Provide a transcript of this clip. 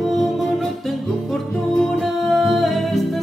Como no tengo fortuna, esta